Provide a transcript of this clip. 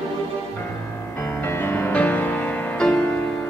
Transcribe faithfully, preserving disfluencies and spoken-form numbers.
(no speech)